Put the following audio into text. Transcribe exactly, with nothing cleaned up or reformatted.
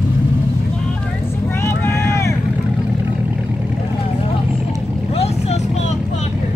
Come on, burn some rubber! Roast those motherfuckers!